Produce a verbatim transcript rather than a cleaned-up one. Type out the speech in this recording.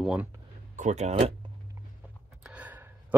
One quick on it.